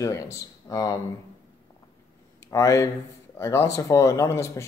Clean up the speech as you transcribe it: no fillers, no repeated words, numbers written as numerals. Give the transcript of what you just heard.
Experience. I got so far, not on this